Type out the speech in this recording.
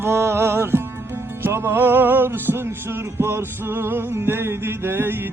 Var. Çalarsın çırparsın leyli leyli.